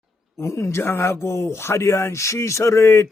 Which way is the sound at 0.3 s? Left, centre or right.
Left.